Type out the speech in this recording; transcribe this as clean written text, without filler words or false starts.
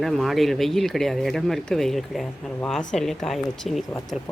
மாடியில் வெயில் கிடையாது, இடம் இருக்குது, வெயில் கிடையாது. அதனால் வாசல்லே காய வச்சு இன்றைக்கி வத்தல்.